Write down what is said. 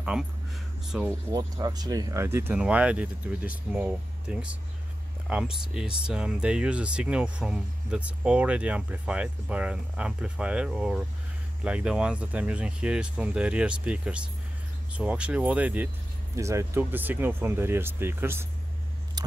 Amp. So what actually I did and why I did it with these small things, amps, is they use a signal from that's already amplified by an amplifier, or like the ones that I'm using here is from the rear speakers. So actually what I did is I took the signal from the rear speakers.